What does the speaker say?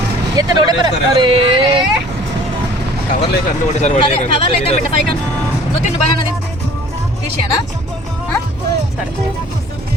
ఎంత రోడ్డు అరే. కవర్ లేక అన్ని ఒకటేసారి పడేయకండి. కవర్లు అయితే పెట్ట పైగా. నువ్వు తిన్ను బనానా తిను. తీసేయనా? సరే.